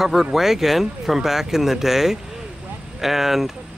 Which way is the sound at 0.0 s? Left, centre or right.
Centre.